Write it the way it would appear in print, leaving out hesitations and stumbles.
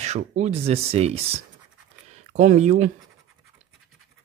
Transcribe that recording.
O 16 com 1000.